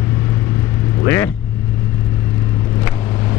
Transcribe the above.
Vamos ver.